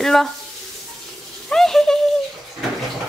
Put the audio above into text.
일로 와.